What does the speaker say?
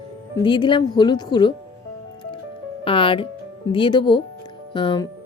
দিয়ে দিলাম হলুদ গুঁড়ো, আর দিয়ে দেবো।